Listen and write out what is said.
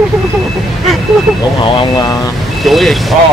Ủng hộ ông chuối đi.